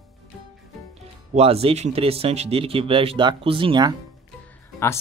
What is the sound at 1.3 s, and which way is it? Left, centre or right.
Speech, right.